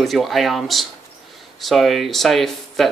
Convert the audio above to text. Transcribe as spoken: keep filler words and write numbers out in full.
With your A-arms. So say if that